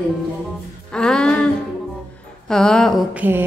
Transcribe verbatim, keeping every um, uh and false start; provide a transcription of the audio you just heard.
Ah. Ah, okay.